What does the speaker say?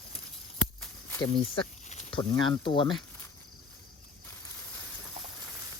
จะมีสักผลงานตัวไหม